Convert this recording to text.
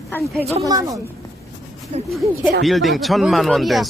한 100억 1,000만 원. 빌딩 1,000만 원 된.